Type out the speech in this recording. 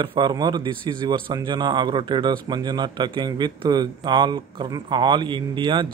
Farmer, this is your Sanjana Agro Traders Manjunath talking with all India.